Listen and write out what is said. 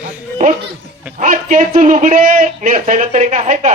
फाटकेच लुगडे नेसायला तरी काय आहे का?